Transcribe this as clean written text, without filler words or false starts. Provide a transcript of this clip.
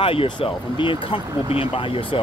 Yourself and being comfortable being by yourself.